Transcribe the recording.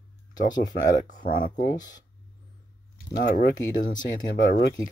It's also from out of Chronicles. Not a rookie. Doesn't say anything about a rookie.